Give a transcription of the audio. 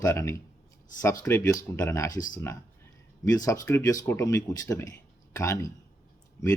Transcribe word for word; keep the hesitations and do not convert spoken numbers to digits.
తారని, subscribe చేసుకుంటారని ఆశిస్తున్నా. మీరు subscribe చేసుకోవటం మీకు ఉచితమే, కానీ మీరు.